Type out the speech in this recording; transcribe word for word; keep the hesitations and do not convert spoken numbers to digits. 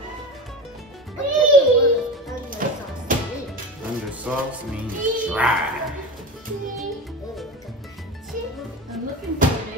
What does the word under sauce mean? Under sauce means dry. I'm looking for.